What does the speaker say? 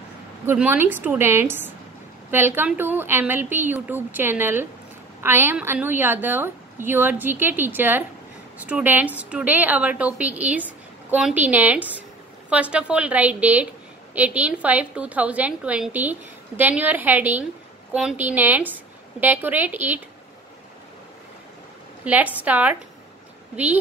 Good morning students. Welcome to MLP YouTube channel. I am Anu Yadav, your GK teacher. Students, today our topic is continents. First of all, write date 18/5/2020. Then your heading continents. Decorate it. Let's start. We